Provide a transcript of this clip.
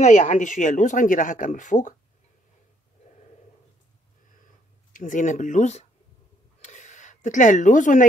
هنايا عندي شوية لوز غنديرها هكا من الفوق، نزينه باللوز. درت له اللوز. وهنايا.